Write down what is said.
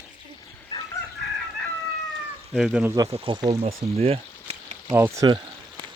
Evden uzakta koku olmasın diye altı.